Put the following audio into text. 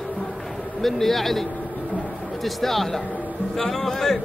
مني يا علي وتستاهله. تستاهلون الطيب.